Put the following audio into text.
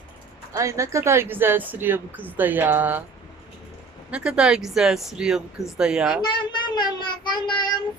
Ay ne kadar güzel sürüyor bu kız da ya. Ne kadar güzel sürüyor bu kız da ya. Anam anam anam.